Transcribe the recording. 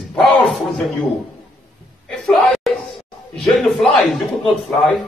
Powerful than you. He flies. Jinn flies. You could not fly.